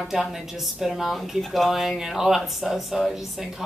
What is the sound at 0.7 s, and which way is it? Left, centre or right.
A woman's voice, centre.